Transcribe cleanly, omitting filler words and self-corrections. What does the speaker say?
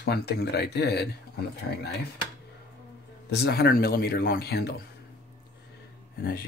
One thing that I did on the paring knife, this is a 100 millimeter long handle. And as you